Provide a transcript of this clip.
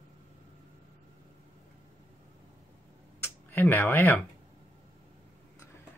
And now I am.